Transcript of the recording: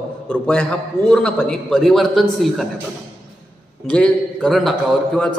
रुपया हा पूर्णपणे परिवर्तनशील करण्यात आला. म्हणजे करंट अकाउंट किंवा.